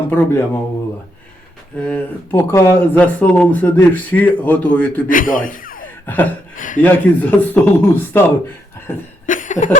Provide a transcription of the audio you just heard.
Проблема була. Поки за столом сидиш, всі готові тобі дати. Як із-за столу встав.